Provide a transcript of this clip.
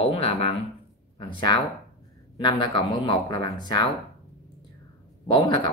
4 là bằng 6. 5 ta cộng với 1 là bằng 6. 4 ta cộng.